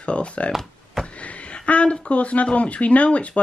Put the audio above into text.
So, and of course another one which we know which one.